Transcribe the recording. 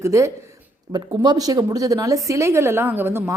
இருக்குது. பட் கும்பாபிஷேகம் முடிஞ்சதுனால சிலைகள் எல்லாம் அங்கே வந்து.